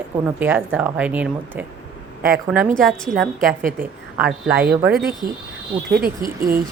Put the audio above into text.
কোনো পেঁয়াজ দেওয়া হয়নি এর মধ্যে। এখন আমি যাচ্ছিলাম ক্যাফেতে, আর ফ্লাইওভারে উঠে দেখি এই।